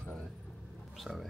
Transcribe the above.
Sorry. Sorry.